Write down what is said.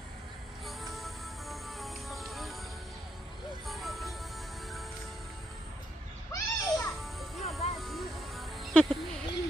Hey! It's not bad.